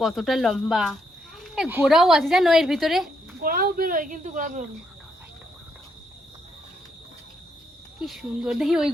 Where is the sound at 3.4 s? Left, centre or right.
Right.